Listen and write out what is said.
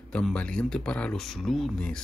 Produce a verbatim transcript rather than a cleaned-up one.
Tan valiente para los lunes.